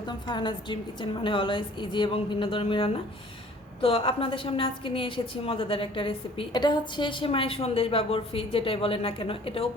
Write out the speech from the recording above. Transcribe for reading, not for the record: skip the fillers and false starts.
একদম Farhana's dream kitchen মানে always easy এবং ভিন্নধর্মী রান্না। তো আপনাদের সামনে আজকে নিয়ে এসেছি মজাদার একটা রেসিপি। এটা হচ্ছে সেমাই সন্দেশ বা বরফি, যেটাই বলেন না কেন। এটা।